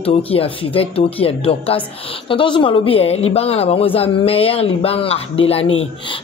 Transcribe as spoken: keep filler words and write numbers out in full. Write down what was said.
Toyoki ya Fivete, toyoki ya Dorcas. Tonton Zuma alobi eh, libanga na bango eza meilleur libanga de l'année.